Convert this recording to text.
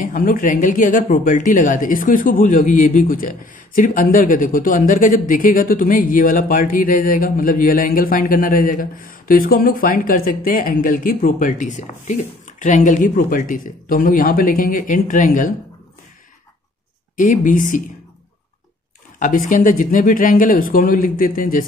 हम लोग ट्रायंगल की अगर प्रॉपर्टी लगाते हैं, इसको भूल जाओगे ये भी कुछ है, सिर्फ अंदर का देखो, तो अंदर का जब देखेगा तो तुम्हें ये वाला पार्ट ही रह जाएगा, मतलब ये वाला एंगल फाइंड करना रह जाएगा। तो इसको हम लोग फाइंड कर सकते हैं एंगल की प्रॉपर्टी से, ठीक है, ट्रायंगल की प्रॉपर्टी से। तो हम लोग यहाँ पे लिखेंगे in triangle ABC। अब इसके अंदर जितने भी ट्रायंगल है उसको हम लोग लिख देते हैं, जैसे।